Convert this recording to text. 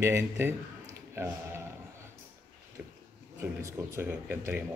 Ambiente, sul discorso che andremo.